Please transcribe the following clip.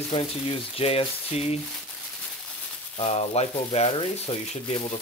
He's going to use JST LiPo battery, so you should be able to